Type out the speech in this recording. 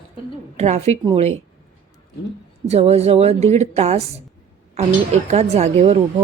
ट्रॅफिकमुळे जवळजवळ 1.5 तास आम्ही एकाच जागेवर उभं.